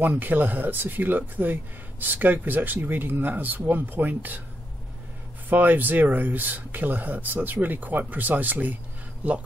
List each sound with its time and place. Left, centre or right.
0.0 s speech: right
5.5 s speech: right